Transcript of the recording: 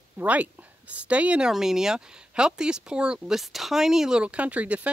Right. Stay in Armenia. Help this tiny little country defend.